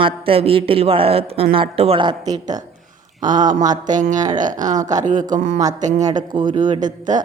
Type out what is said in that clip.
വീട്ടിൽ നട്ട് വളർത്തിയിട്ട് ആ മത്തങ്ങയുടെ കറി വെക്കും. മത്തങ്ങയുടെ കുരുവെടുത്ത്.